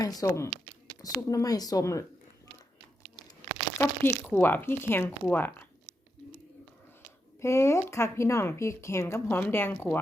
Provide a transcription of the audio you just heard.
ส้ม ซุปหน่อไม้ส้ม กับพริกขั่วพริกแห้งขั่ว เผ็ดคักพี่น้องพริกแห้งกับหอมแดงขั่ว